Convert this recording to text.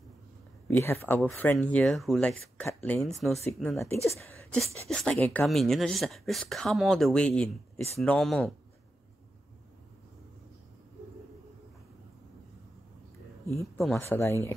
We have our friend here who likes to cut lanes, no signal, nothing. Just like and come in, just come all the way in. It's normal. Apa masalah ini?